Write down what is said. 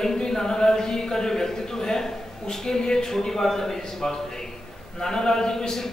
कहीं कहीं नानालाल जी का जो व्यक्तित्व है उसके लिए छोटी बात करने जैसी बात हो जाएगी। नानालाल जी कोई सिर्फ